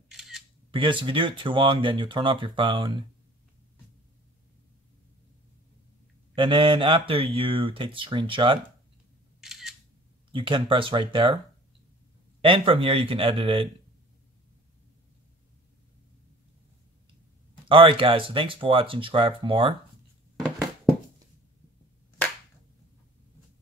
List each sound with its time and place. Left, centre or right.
0.1 s camera: centre
0.7 s speech: right
6.3 s speech: right
9.4 s camera: centre
10.3 s speech: right
12.4 s speech: right
17.6 s speech: right